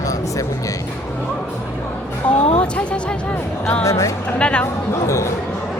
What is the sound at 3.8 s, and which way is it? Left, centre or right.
Speech, left.